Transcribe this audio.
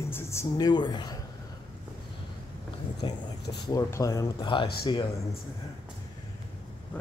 It's newer. I think like the floor plan with the high ceilings.